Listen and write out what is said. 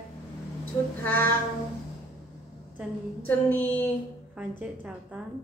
ชุดทาง Ceni. Ceni. Vance Cautan.